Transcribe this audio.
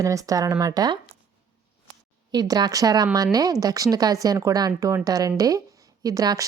దర్శనమిస్తారనమాట. ఈ ద్రాక్షారామాన్నే దక్షిణ కాశీ అని కూడా అంటూ ఉంటారండి. ఈ ద్రాక్ష.